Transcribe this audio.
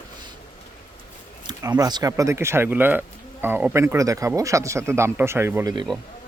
আমরা আজকে আপনাদেরকে শাড়িগুলো ওপেন করে দেখাবো, সাথে সাথে দামটাও শাড়ি বলে দেব।